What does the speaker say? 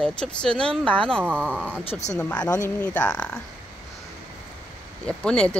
춥스는 10,000원, 춥스는 10,000원입니다. 예쁜 애들.